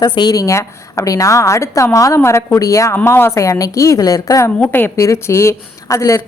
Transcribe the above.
செய்கிறீங்க அப்படின்னா அடுத்த மாதம் வரக்கூடிய அமாவாசை அன்னைக்கு இதில் இருக்கிற மூட்டையை பிரித்து அதில் இருக்க